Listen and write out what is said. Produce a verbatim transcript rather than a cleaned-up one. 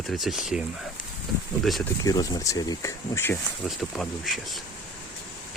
тридцять сім. Ну, десь такий розмір цей рік. Ну, ще листопаду щас.